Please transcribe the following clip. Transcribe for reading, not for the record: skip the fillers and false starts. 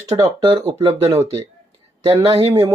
Doctor उपलब्ध नव्हते. त्यांनाही मेमो.